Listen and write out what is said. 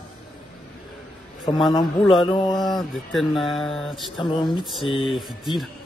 Fa manam-bola aloha dia tena tsy hitanao mihitsy ze vidina.